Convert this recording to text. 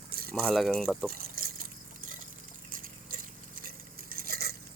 Mahalagang bato.